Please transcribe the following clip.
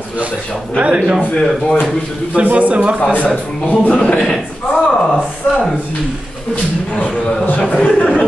Ah, d'accord. Il me fait, bon écoute, de toute C'est bon à savoir façon, ça arrive à tout le monde. Ah, ça aussi. Pourquoi tu dis moi?